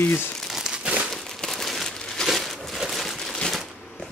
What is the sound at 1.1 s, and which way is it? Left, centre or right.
Crumpling, centre.